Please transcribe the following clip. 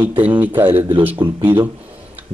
Técnica de lo esculpido.